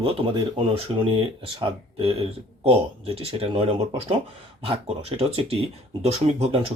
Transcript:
তোমাদের অনুশীলনী 7 ক যেটি, সেটা 9 নম্বর প্রশ্ন, ভাগ করো। সেটা হচ্ছে একটি দশমিক ভগ্নাংশ।